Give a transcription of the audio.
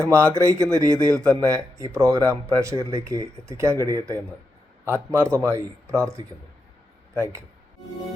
ആഗ്രഹിക്കുന്ന രീതിയിൽ തന്നെ ഈ പ്രോഗ്രാം പ്രേക്ഷകരിലേക്ക് എത്തിക്കാൻ കഴിയട്ടെ എന്ന് ആത്മാർത്ഥമായി പ്രാർത്ഥിക്കുന്നു. Thank you.